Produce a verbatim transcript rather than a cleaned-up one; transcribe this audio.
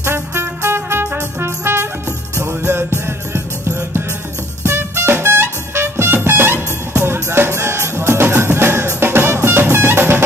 (no speech)